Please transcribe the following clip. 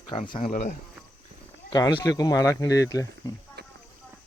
ಕಾಣಿಸಂಗಿಲ್ಲ. ಕಾಣಿಸ್ಲಿಕ್ಕೂ ಮಾಡಾಕ್ ನಡಿಯೈತ್ಲೆ.